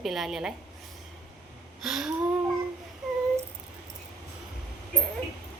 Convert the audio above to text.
पिला आलेला आहे.